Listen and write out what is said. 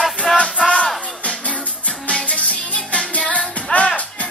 정말 자신 있다면.